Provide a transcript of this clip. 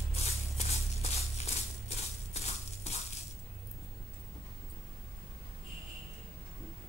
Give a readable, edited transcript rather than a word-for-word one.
(no speech)